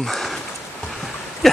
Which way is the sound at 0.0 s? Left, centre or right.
Centre.